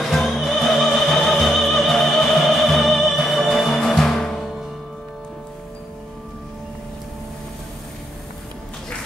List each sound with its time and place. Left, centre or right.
0.0 s music: centre